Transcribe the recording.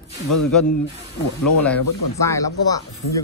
Vâng, gân của lô này nó vẫn còn dai lắm các bạn. Nhưng